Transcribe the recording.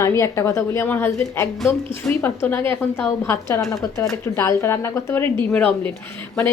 আমি একটা কথা বলি, আমার হাজব্যান্ড একদম কিছুই পারতো না আগে, এখন তাও ভাতটা রান্না করতে পারে, একটু ডালটা রান্না করতে পারে, ডিমের অমলেট, মানে।